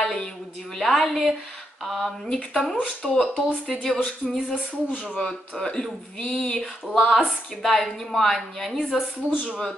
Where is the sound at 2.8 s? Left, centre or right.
Centre.